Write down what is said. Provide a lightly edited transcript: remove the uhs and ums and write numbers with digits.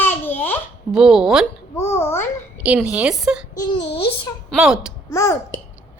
Had a bone bone in his in his mouth. Mouth.